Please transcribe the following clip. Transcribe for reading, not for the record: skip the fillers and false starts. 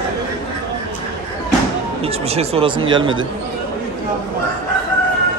Hiçbir şey sorasım gelmedi.